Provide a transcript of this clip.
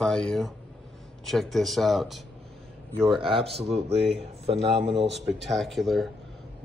You. Check this out. Your absolutely phenomenal, spectacular,